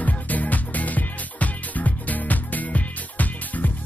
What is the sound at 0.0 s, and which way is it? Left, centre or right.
Music, left.